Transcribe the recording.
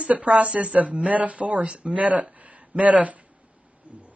The process of